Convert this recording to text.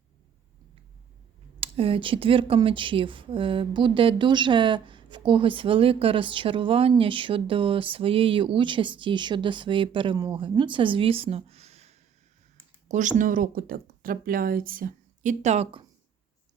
Четвірка мечів. Буде дуже в когось велике розчарування щодо своєї участі і щодо своєї перемоги. Ну, це, звісно, кожного року так трапляється. І так.